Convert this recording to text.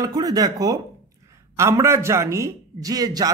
করে দেখো, আমরা জানি যে।